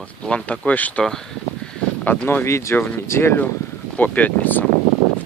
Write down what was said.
План такой, что одно видео в неделю по пятницам.